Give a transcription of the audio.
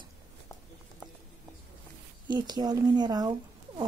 E aqui óleo mineral.